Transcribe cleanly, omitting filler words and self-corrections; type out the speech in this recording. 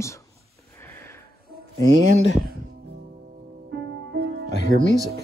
And I hear music.